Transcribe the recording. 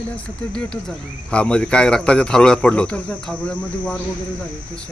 असतं ते डेटच झाली. हा, म्हणजे काय रक्ताच्या थारोळ्यात पडलं होतं? तर त्या खारुळ्यामध्ये वार वगैरे झाले ते.